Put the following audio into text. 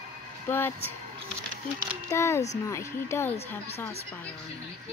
But he does not. He does have a soft spot on him.